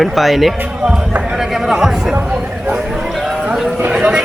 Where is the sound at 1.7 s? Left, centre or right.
Centre.